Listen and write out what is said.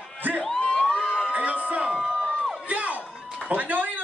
Yeah. Hey, yo, son. Yo, I know you.